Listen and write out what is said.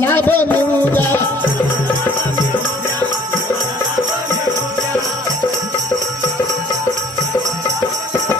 लाभ मिळू द्या.